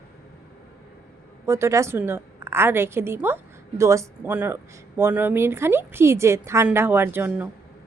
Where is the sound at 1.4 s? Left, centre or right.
Centre.